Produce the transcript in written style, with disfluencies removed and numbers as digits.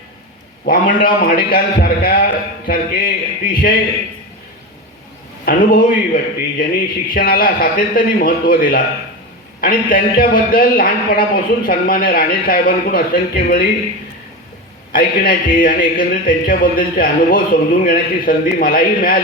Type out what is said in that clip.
वामनराव महाडिकांसारखे अतिशय अनुभवी व्यक्ती, ज्यांनी शिक्षणाला सातत्याने महत्त्व दिला आणि त्यांच्याबद्दल लहानपणापासून सन्मान्य राणे साहेबांकडून असंख्य वेळी ऐकण्याची आणि एकंदरीत त्यांच्याबद्दलचे अनुभव समजून घेण्याची संधी मलाही मिळाली.